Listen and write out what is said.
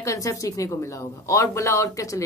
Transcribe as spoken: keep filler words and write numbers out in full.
Concept सीखने को मिला होगा। और बोला और क्या चले।